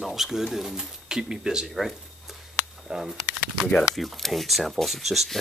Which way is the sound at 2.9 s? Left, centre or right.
Centre.